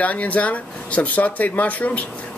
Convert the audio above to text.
Onions on it, some sauteed mushrooms.